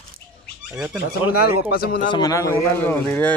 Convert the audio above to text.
Pásame un algo, pásame un algo. Pásame un algo, diría.